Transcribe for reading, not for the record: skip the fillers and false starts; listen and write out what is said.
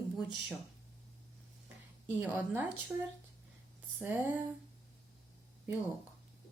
Будь-що. І одна чверть — це білок.